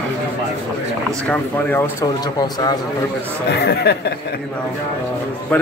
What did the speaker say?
It's kind of funny. I was told to jump off sides on purpose, so, you know. But.